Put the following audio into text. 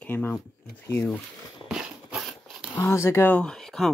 Came out a few hours ago. You can't